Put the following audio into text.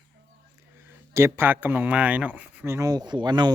เก็บผักกับน้องมายเนาะ เมนูขั่วหนู